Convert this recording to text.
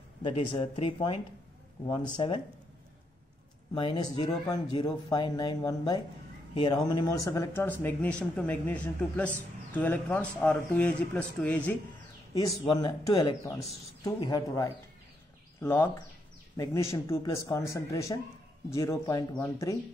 That is 3.17 minus 0.0591 by here how many moles of electrons? Magnesium to magnesium 2 plus 2 electrons, or 2Ag plus 2Ag is 1, 2 electrons. 2 we have to write. Log magnesium 2 plus concentration 0.13.